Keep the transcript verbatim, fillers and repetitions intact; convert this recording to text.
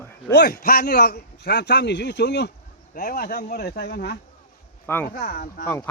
โอ้ยผ่านนี่หรอกสามสามนี่สูงสูงอยู่ไหลว่าซ้ำบ่ได้ใส่ปัญหา ฟัง ราคา ฟัง。